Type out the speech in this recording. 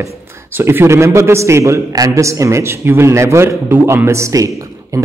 So if you remember this table and this image, you will never do a mistake in the